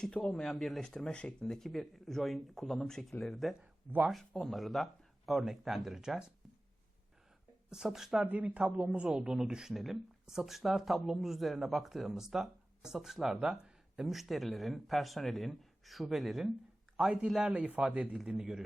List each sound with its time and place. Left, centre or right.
0.0 s speech: centre
0.8 s speech: centre
7.7 s speech: centre
8.2 s speech: right
9.0 s speech: centre
17.8 s speech: centre